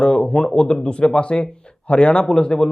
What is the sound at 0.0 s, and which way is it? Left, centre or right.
Speech, centre.